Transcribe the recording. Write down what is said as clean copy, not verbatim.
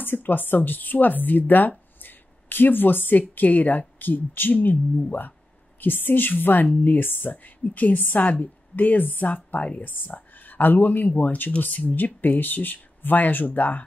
Situação de sua vida que você queira que diminua, que se esvaneça e, quem sabe, desapareça. A lua minguante no signo de Peixes vai ajudar.